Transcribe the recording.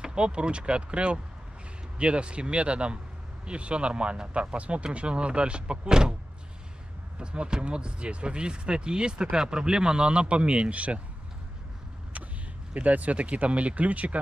Оп, ручкой открыл дедовским методом, и все нормально. Так, посмотрим, что у нас дальше по кузову. Посмотрим вот здесь. Вот здесь, кстати, есть такая проблема, но она поменьше. Видать, все-таки там или ключиком.